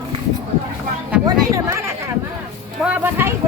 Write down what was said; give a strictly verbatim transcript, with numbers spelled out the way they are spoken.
วันนี้มาละค่ะมาบ่บ่ไทย.